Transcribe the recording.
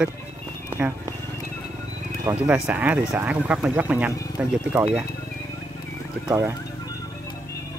Ha. Còn chúng ta xả thì xả cũng khắc này rất là nhanh, ta giật cái còi ra, giật còi ra.